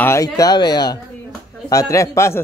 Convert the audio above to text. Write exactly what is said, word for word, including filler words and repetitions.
Ahí está, vea. A tres pasos.